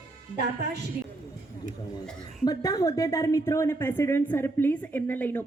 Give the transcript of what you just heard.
દાતાશ્રી, બધા હોદ્દેદાર મિત્રો અને president sir, please એમને લઈને.